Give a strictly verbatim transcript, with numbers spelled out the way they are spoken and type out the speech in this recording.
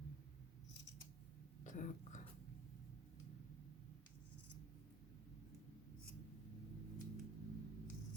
Так.